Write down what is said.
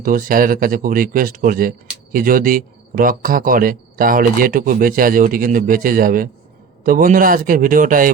তো স্যারের কাছে খুব রিকোয়েস্ট করছে কি যদি রক্ষা করে তাহলে যেটুকু বেঁচে আছে ওটি কিন্তু বেঁচে যাবে। তো বন্ধুরা, আজকের ভিডিওটা এই।